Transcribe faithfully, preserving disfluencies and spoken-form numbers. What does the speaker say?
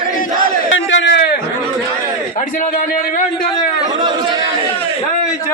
వెంటనే తడిసిన ధాన్యాన్ని వెంటనే. జై.